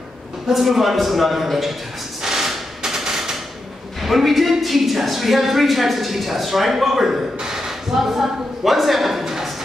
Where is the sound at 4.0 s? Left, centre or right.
Centre.